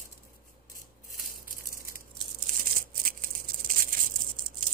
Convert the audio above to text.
(no speech)